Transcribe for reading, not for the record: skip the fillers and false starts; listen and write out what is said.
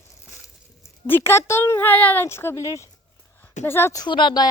Dikkatli olun, her yerden çıkabilir. Mesela Tuğra'da.